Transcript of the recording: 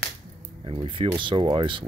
And we feel so isolated.